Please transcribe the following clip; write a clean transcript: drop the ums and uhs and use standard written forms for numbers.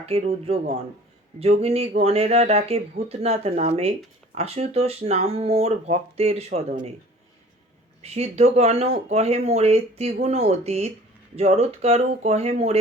ডাকে রুদ্রগণ, যোগিনীগণেরা ডাকে ভূতনাথ নামে, আশুতোষ নাম মোর ভক্তের সদনে। সিদ্ধগণ কহে মোরে ত্রিগুণ অতীত, জরৎকারু কহে মোরে।